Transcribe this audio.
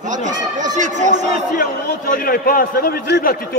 Vrati se, pozicija! Pozicija unutra, odigraj pas, nemoj mi driblati tu.